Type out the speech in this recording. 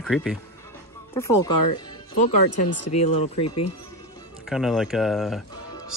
Creepy. They're folk art. Folk art tends to be a little creepy. Kind of like a